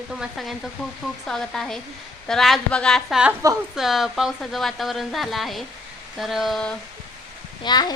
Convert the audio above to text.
तुम्हा सगळ्यांचं खूप खूप स्वागत आहे. तर आज बघा असा पावसाचं वातावरण झालं आहे. तर हे आहे.